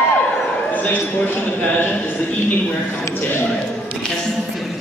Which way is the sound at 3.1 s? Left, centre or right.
Left.